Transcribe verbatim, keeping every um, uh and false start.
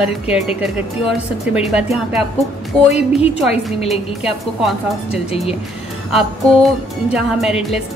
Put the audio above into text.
Care taker करती है। और सबसे बड़ी बात, यहाँ पे आपको कोई भी चॉइस नहीं मिलेगी कि आपको कौन सा हॉस्टल चाहिए। आपको जहाँ मेरिट लिस्ट।